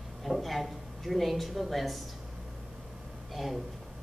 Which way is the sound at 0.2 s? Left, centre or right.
Centre.